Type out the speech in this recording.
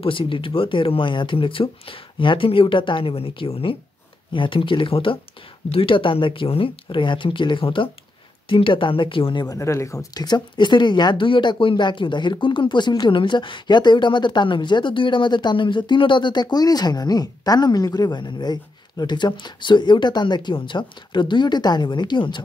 Possibility भयो। त्यही भएर म यहाँ थिम लेख्छु। यहाँ थिम एउटा तान्यो भने के हुने, यहाँ थिम के लेखौँ त दुईटा तान्दा के हुने, र यहाँ थिम के लेखौँ त तिनवटा तान्दा के हुने भनेर लेखौँ, ठिक छ। यसरी यहाँ दुईवटा कोइन बाँकी हुँदाखेरि कुन कुन पोसिबिलिटी हुन मिल्छ, या त एउटा मात्र तान्न मिल्छ या त दुईवटा मात्र तान्न मिल्छ, तिनवटा त त्यहाँ कोही नै छैन नि, तान्न मिल्ने कुरै भएन नि भाइ। ल ठिक छ। सो एउटा तान्दा के हुन्छ र दुईवटै तान्यो भने के हुन्छ।